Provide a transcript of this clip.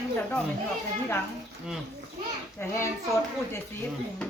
จะดอกมันออกไปที่หลัง แต่แห้งสดอู้จะสี